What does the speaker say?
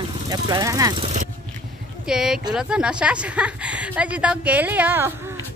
Đập lại hả nè. Chị cứ nó nó sát sát, nó chỉ tao kể liền.